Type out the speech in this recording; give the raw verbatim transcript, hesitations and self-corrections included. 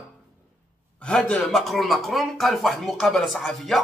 هذا مقرون مقرون قال في واحد المقابلة صحفية.